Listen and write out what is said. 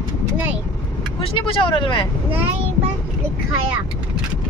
नहीं। कुछ नहीं पूछा ओरल में? नहीं, बस लिखाया।